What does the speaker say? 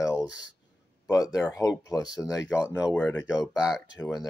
But they're hopeless and they got nowhere to go back to, and